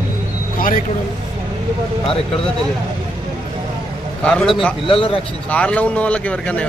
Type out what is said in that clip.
Car ఎక్కడదో తెలియదు. కారులో మీ పిల్లల్ని రక్షించారు. కారులో ఉన్న వాళ్ళకి ఎవరికైనా.